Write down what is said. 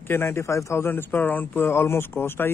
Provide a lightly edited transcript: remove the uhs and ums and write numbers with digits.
कि 95,000 इस पर around almost cost आई।